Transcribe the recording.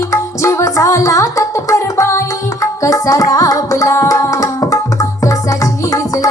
जीव झाला तत्पर बाई, कसा राबला कसा झिजला.